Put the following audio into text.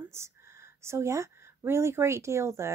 So yeah, really great deal there.